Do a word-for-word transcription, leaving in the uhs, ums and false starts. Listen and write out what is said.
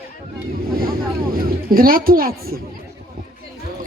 Gratulacje.